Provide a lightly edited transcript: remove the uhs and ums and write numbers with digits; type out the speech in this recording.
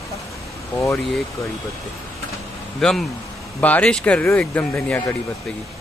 और ये कड़ी पत्ते, एकदम बारिश कर रहे हो एकदम धनिया कड़ी पत्ते की।